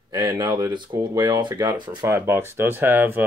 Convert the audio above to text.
And now that it's cooled way off, I got it for $5. Does have